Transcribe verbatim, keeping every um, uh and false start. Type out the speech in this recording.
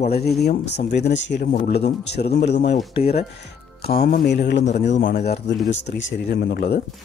വളരെയധികം സംവേദനശീലമുള്ളതും ചെറുതും വലുതുമായ ഒട്ടേറെ കാമമേഖലകൾ നിറഞ്ഞതുമാണ് യഥാർത്ഥത്തിൽ ഒരു സ്ത്രീ ശരീരം എന്നുള്ളത്.